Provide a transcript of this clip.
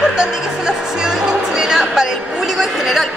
Importante que es la Sociedad Holguín Chilena para el público en general.